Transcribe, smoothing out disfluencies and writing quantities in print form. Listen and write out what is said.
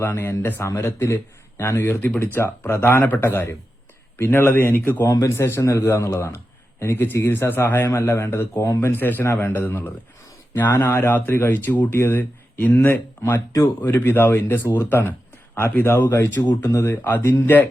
എന്റെ സമരത്തിൽ ഞാൻ ഉയർത്തിപ്പിടിച്ച പ്രധാനപ്പെട്ട കാര്യം. പിന്നുള്ളത് എനിക്ക് കോമ്പൻസേഷൻ നൽകുക എന്നുള്ളതാണ്. എനിക്ക് ചികിത്സാ സഹായമല്ല വേണ്ടത്, കോമ്പൻസേഷനാ വേണ്ടത് എന്നുള്ളത്. ഞാൻ ആ രാത്രി കഴിച്ചു കൂട്ടിയത് ഇന്ന് മറ്റു ഒരു പിതാവ്, എന്റെ സുഹൃത്താണ്, ആ പിതാവ് കഴിച്ചു കൂട്ടുന്നത് അതിന്റെ